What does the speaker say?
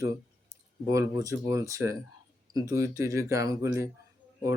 বল বুঝি বলছে। দুই তীরের গ্রামগুলি। ওর।